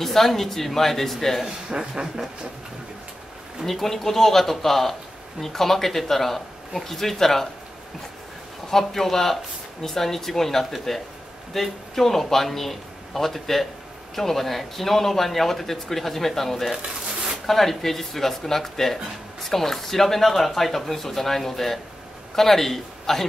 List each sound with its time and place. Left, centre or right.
0.0 s speech: centre
1.4 s speech: right
3.6 s speech: centre
8.6 s a man's voice: centre